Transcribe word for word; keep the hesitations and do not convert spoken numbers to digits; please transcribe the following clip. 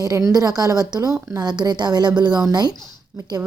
రెండు రకాల వత్తులు నా దగ్గర అయితే అవైలబుల్గా ఉన్నాయి. మీకు.